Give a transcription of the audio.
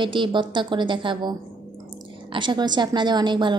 এটি ভর্তা করে দেখাবো। আশা করছি আপনাদের অনেক ভালো।